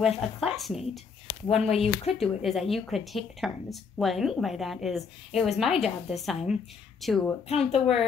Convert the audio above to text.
With a classmate, one way you could do it is that you could take turns. What I mean by that is it was my job this time to count the words.